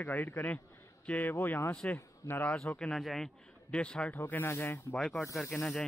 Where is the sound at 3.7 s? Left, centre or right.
Centre.